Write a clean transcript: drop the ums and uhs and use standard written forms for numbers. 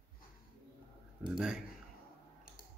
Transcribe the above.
Đây.